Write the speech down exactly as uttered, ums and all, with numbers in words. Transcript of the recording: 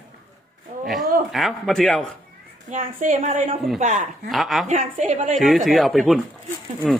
โอ้ เอามาถือเอา ยางเซ่มาเลยเนาะคุณป้า เอาเอา ยางเซ่มาเลย ถือถือเอาไปพุ่น อืม